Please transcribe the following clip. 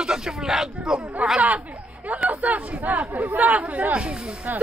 شوف العظم. صافي يلا صافي صافي.